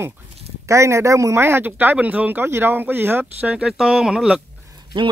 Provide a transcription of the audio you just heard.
Cây này đeo mười mấy hai chục trái bình thường, có gì đâu, không có gì hết. Cây tơ mà nó lực. Nhưng